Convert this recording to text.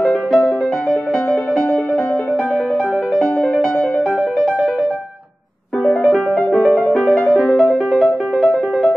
(no speech)